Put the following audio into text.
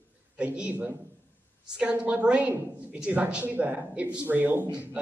They even scanned my brain. It is actually there. It's real.